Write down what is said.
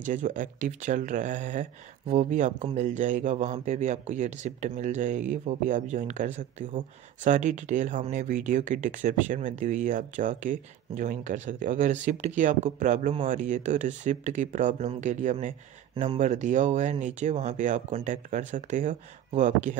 जो एक्टिव चल रहा है वो भी आपको मिल जाएगा, वहाँ पे भी आपको ये रिसिप्ट मिल जाएगी, वो भी आप ज्वाइन कर सकते हो। सारी डिटेल हमने वीडियो के डिस्क्रिप्शन में दी हुई है, आप जाके ज्वाइन कर सकते हो। अगर रिसिप्ट की आपको प्रॉब्लम आ रही है तो रिसिप्ट की प्रॉब्लम के लिए हमने नंबर दिया हुआ है नीचे, वहाँ पे आप कांटेक्ट कर सकते हो, वो आपकी।